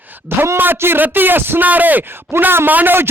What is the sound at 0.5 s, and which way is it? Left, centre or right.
A man's voice, right.